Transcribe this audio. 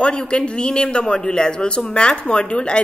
Or you can rename the module as well. So math module, I